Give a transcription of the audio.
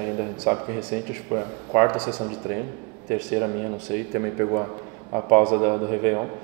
Ainda a gente sabe que é recente, acho que foi a quarta sessão de treino, terceira minha, não sei, também pegou a pausa do Réveillon.